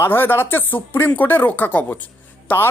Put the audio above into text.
বাধা হয়ে দাঁড়াচ্ছে সুপ্রিম কোর্টের রক্ষা কবচ। তার।